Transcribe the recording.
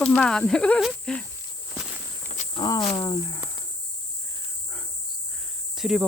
조금만. 두리번.